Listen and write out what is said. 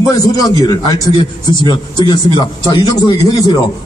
정말 소중한 기회를 알차게 쓰시면 되겠습니다. 자, 유정석에게 해주세요.